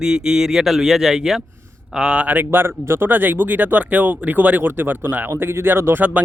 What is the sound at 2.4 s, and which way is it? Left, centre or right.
Speech, right.